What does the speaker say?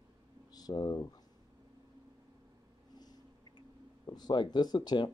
So looks like this attempt